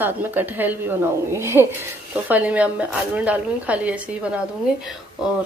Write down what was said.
साथ में कटहल भी बनाऊंगी। तो फली में अब मैं आलू नहीं डालूंगी, खाली ऐसे ही बना दूंगी। और।